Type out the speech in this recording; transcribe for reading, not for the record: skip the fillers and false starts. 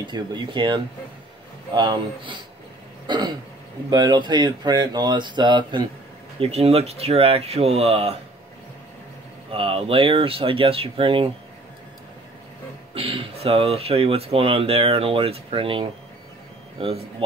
To, but you can. But it'll tell you the print and all that stuff, and you can look at your actual layers, I guess you're printing. So it'll show you what's going on there and what it's printing. There's